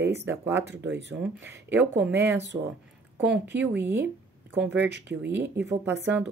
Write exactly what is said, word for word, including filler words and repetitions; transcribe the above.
Da quatro dois um. Eu começo, ó, com kiwi, com verde kiwi, e vou passando.